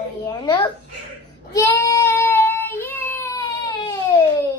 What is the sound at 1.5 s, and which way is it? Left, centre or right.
Child singing, centre.